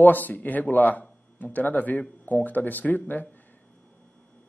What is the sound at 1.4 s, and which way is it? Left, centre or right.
A man's voice, left.